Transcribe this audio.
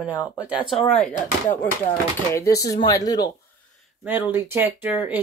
Out, but that's all right. That worked out okay. This is my little metal detector.